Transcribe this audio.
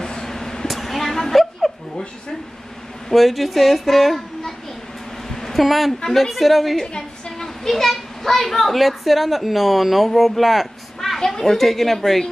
And I'm about to What she said? What did you say, Estrella? Nothing. Come on, let's sit over here. I'm just sitting on the She said play Roblox. Let's sit on the... No, no Roblox. We're taking a break.